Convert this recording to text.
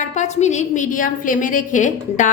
4-5 minute medium ফ্লেমে রেখে।